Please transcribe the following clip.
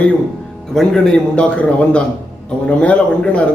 வன்கண்ணையும் உண்டாக்குற அவன்தான். அவன் மேல வன்கணா.